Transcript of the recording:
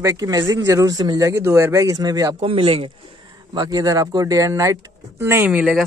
की मैजिंग जरूर से मिल जाएगी, 2 एयरबैग इसमें भी आपको मिलेंगे। बाकी इधर आपको day and night नहीं मिलेगा।